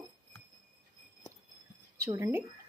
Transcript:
చూడండి.